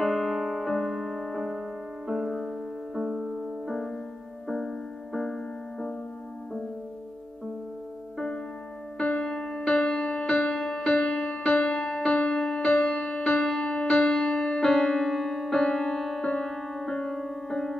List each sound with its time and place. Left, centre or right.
0.0 s keyboard: centre
0.3 s keyboard: centre
2.0 s music: centre
3.6 s music: centre
5.2 s music: centre
9.2 s music: centre
14.1 s music: centre
15.6 s music: centre